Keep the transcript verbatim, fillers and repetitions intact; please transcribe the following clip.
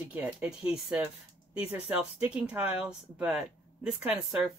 To get adhesive. These are self-sticking tiles, but this kind of surface.